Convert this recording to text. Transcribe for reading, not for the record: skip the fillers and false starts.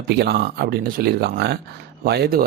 விண்ணப்பிக்கலாம் அப்படின்னு சொல்லியிருக்காங்க. வயது.